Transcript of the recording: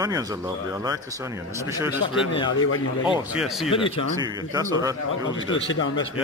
Onions are lovely. I like this onion, especially this red one. In there, Ali, when you're ready. Oh, yeah, see you there. Plenty of time. See you. Yeah, that's all right. I'm just going to sit down and rest.